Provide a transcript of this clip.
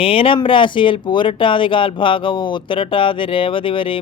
മീനം രാശിയിൽ പൂരിട്ടാതി കാൽഭാഗവും ഉത്രട്ടാതി രേവതി വരെയും.